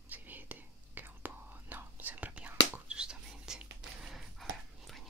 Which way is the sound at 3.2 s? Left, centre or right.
Right.